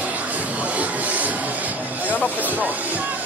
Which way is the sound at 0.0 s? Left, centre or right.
Right.